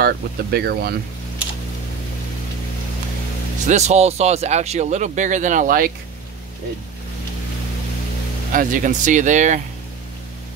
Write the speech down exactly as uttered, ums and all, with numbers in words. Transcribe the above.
Start with the bigger one. So this hole saw is actually a little bigger than I like. It, as you can see there.